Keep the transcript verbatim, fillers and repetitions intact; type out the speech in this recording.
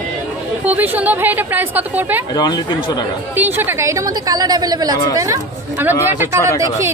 খুবই সুন্দর ভাই, এটা প্রাইস কত পড়বে? এটা অনলি তিনশো টাকা। তিনশো টাকা। এটার মধ্যে কালার অ্যাভেলেবেল আছে, তাই না? আমরা দু একটা কালার দেখি।